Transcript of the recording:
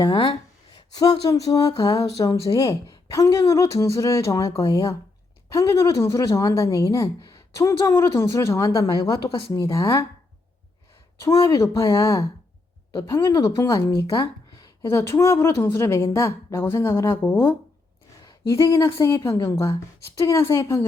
자, 수학 점수와 과학 점수의 평균으로 등수를 정할 거예요. 평균으로 등수를 정한다는 얘기는 총점으로 등수를 정한다는 말과 똑같습니다. 총합이 높아야 또 평균도 높은 거 아닙니까? 그래서 총합으로 등수를 매긴다 라고 생각을 하고 2등인 학생의 평균과 10등인 학생의 평균.